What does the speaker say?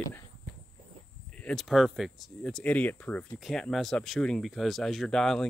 It's perfect. It's idiot proof. You can't mess up shooting because as you're dialing